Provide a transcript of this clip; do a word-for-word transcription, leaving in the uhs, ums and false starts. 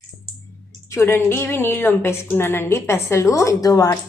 చూడండి, ఇవి నీళ్ళు వంపేసుకున్నానండి పెసలు. ఇదో.